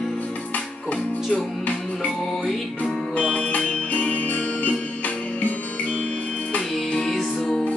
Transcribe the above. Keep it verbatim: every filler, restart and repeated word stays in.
Cùng chung lối đường thì dù.